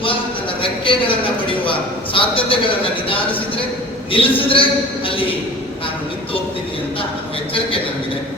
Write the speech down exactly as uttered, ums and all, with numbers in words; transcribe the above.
ನನ್ನ ರೆಕ್ಕೆಗಳನ್ನ ಪಡೆಯುವ ಸಾಧ್ಯತೆಗಳನ್ನ ನಿಧಾನಿಸಿದ್ರೆ, ನಿಲ್ಲಿಸಿದ್ರೆ ಅಲ್ಲಿ ನಾನು ನಿಂತು ಹೋಗ್ತೀನಿ ಅಂತ ಅನ್ನೋ ಎಚ್ಚರಿಕೆ ನನಗಿದೆ.